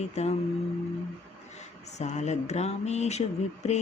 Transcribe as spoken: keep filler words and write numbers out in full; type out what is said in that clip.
సాలగ్రామేషు విప్రే.